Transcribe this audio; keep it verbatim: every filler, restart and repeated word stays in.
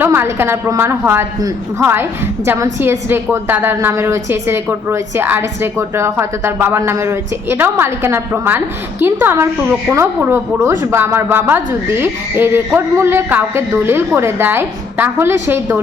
মালিকানার প্রমাণ হয় হয় যেমন সিএস রেকর্ড দাদার নামে রয়েছে, এস রেকর্ড রয়েছে, আর এস রেকর্ড হয়তো তার বাবার নামে রয়েছে, এটাও মালিকানার প্রমাণ। কিন্তু আমার পূর্ব কোনো পূর্বপুরুষ বা আমার বাবা যদি এই রেকর্ড মূল্যে কাউকে দলিল করে দেয়, তাহলে সেই দলিল।